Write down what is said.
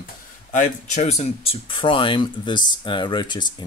I've chosen to prime this Roaches in